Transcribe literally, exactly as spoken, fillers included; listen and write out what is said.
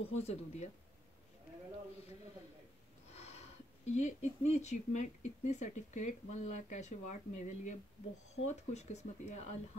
बहुत ज़रूरी है। ये इतनी अचीवमेंट, इतने certificate, one lakh cash award मेरे लिए बहुत खुशकिस्मती है।